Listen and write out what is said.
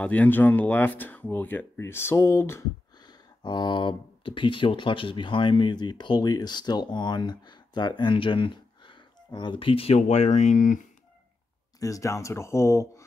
The engine on the left will get resoled. The PTO clutch is behind me. The pulley is still on that engine. The PTO wiring is down through the hole.